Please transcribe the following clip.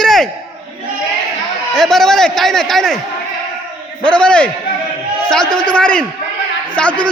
रे. ए, बरोबर आहे. काय नाही, काय नाही, बरोबर आहे. चालतो बोलतो मारीन, चालतो.